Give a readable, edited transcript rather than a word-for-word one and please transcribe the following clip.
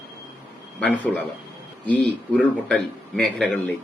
മനസ്സുള്ളവർ ഈ ഉരുൾപൊട്ടൽ മേഖലകളിലേക്ക്.